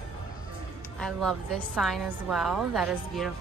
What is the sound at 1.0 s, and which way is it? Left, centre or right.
A woman's voice, centre.